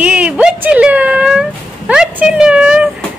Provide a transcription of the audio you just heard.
బుచ్చులు బుచ్చులు.